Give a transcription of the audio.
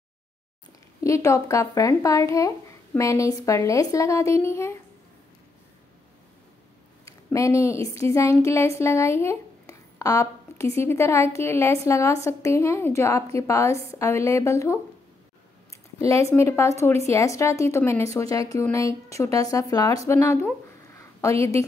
ये टॉप का front part है, मैंने इस पर लेस लगा देनी है। मैंने इस डिज़ाइन की लेस लगाई है, आप किसी भी तरह की लेस लगा सकते हैं जो आपके पास अवेलेबल हो। लेस मेरे पास थोड़ी सी एक्स्ट्रा थी तो मैंने सोचा क्यों ना एक छोटा सा फ्लावर्स बना दूं और ये दिख।